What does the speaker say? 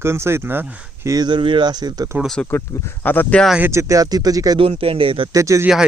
कणसं आहेत ना, हे जर वेळ असेल तर थोडंसं कट. आता त्या ह्याचे त्या तिथं जी काही दोन पेंड्या येतात त्याचे जे आहे.